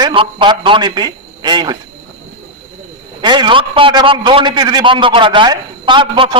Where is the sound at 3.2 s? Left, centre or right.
Centre.